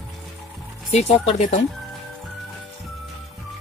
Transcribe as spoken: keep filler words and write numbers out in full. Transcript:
Switch off कर देता हूँ।